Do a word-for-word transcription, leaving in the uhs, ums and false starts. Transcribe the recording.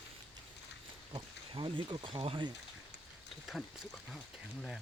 เช้านี้ก็ขอให้ ทุกท่านสุขภาพแข็งแรง